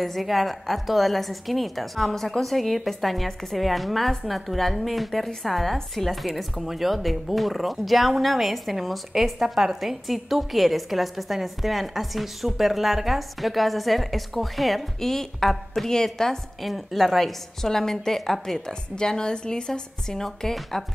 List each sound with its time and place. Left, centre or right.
0.0 s a woman's voice: centre
16.6 s a woman's voice: centre
18.7 s a woman's voice: centre